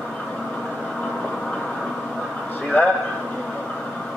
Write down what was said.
See that?